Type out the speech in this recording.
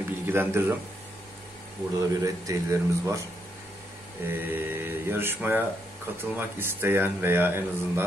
Bilgilendiririm. Burada da bir red tail'lerimiz var. Yarışmaya katılmak isteyen veya en azından